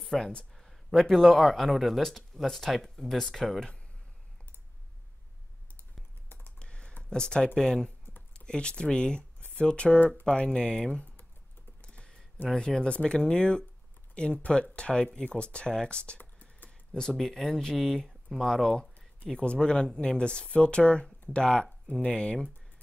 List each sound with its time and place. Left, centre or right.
0.0 s a sound: centre
0.6 s speech: centre
6.6 s computer keyboard: centre
7.0 s speech: centre
11.8 s typing: left
12.5 s speech: centre
16.2 s a sound: left
16.9 s speech: centre